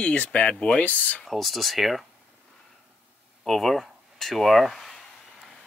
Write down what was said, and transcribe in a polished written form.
These bad boys holsters here over to our